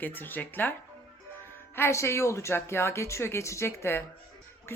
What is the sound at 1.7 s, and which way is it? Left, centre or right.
Speech, left.